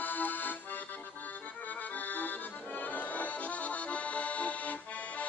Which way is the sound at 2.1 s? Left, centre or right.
Left.